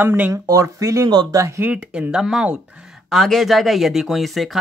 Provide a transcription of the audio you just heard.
Numbing और feeling of the heat in the mouth. आगे जाएगा, यदि कोई इसे खा।